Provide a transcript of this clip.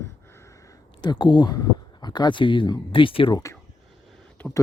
Таку акацію 200 років. Тобто.